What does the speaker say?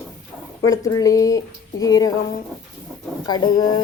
വെളുത്തുള്ളി, ജീരകം, കടുക്.